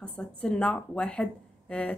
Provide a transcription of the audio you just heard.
خاصها تسنى واحد.